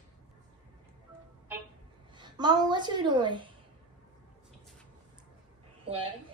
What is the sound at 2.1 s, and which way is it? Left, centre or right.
A woman's voice, centre.